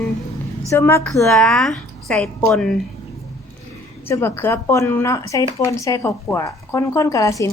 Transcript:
ซุปมะเขือใส่ป่น ซุปมะเขือป่นเนาะใส่ป่นใส่ข้าวคั่วคนกาฬสินธุ์